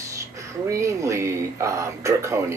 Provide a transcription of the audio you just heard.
Extremely draconian.